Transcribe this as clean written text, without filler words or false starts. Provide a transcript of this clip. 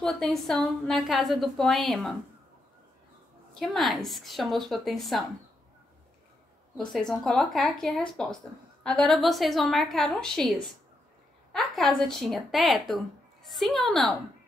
Sua atenção na casa do poema? O que mais que chamou sua atenção? Vocês vão colocar aqui a resposta. Agora vocês vão marcar um X. A casa tinha teto? Sim ou não?